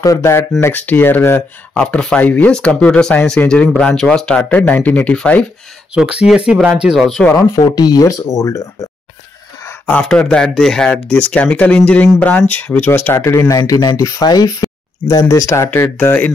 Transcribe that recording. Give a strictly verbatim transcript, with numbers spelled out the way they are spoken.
After that, next year, uh, after five years, computer science engineering branch was started nineteen eighty-five. So C S E branch is also around forty years old. After that, they had this chemical engineering branch, which was started in nineteen ninety-five. Then they started the